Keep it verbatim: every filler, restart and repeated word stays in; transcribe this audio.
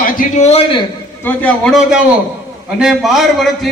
વાંચી જોવો હોય ને તો ત્યાં વડોદ આવો અને બાર વર્ષથી.